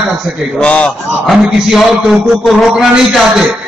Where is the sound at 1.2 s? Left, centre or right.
Centre.